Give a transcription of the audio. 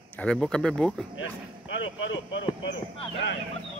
Abre a boca, abre a boca. Essa. Parou, parou, parou, parou. Vai.